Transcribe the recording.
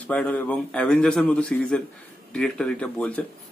Inspired হবে এবং অ্যাভেঞ্জার্সের মতো সিরিজের ডিরেক্টর এটা বলছে।